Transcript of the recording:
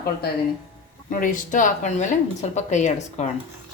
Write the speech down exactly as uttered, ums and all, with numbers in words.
ಹಾಕ್ಕೊಳ್ತಾ ಇದ್ದೀನಿ ನೋಡಿ. ಇಷ್ಟು ಹಾಕೊಂಡ್ಮೇಲೆ ಒಂದು ಸ್ವಲ್ಪ ಕೈ ಆಡಿಸ್ಕೊಳ್ಳೋಣ.